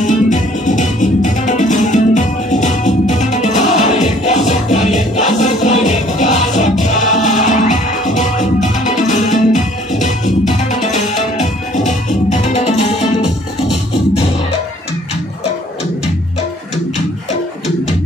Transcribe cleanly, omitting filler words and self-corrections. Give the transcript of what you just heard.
(no speech)